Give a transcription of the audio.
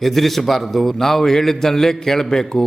ಎದುರಿಸಬಾರದು, ನಾವು ಹೇಳಿದ್ದಲ್ಲೇ ಕೇಳಬೇಕು.